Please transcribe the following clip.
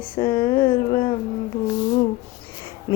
సర్వంబు.